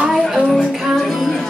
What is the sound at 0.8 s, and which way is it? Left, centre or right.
Speech, centre.